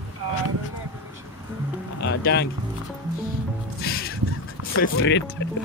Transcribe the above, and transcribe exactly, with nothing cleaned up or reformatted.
Ah, thank you. Five rand.